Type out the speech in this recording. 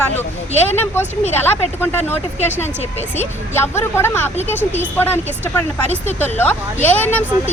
వాళ్ళు ANM post మీరు ఎలా పెట్టుకుంటారు నోటిఫికేషన్ అని చెప్పేసి ఎవ్వరు కూడా మా అప్లికేషన్ తీసుకోవడానికి ఇష్టపడిన పరిస్థితుల్లో ఏఎన్ఎంస్.